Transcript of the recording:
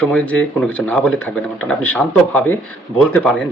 সময় যে কোনো কিছু না বলে থাকবেন এমনটা না। আপনি শান্তভাবে বলতে পারেন।